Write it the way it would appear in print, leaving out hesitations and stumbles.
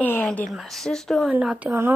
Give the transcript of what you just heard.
And did my sister, I knocked down.